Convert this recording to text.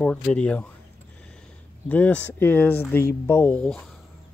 Short video. This is the bowl.